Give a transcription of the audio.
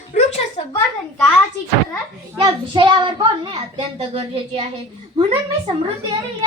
वृक्ष संवर्धन काळाची गरज या विषयावर बोलणे अत्यंत गरजेचे आहे. म्हणून मी समृद्धी.